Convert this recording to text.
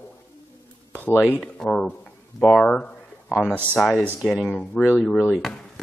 plate or bar on the side is getting really, really